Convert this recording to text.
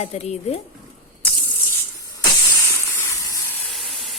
தெரியுது.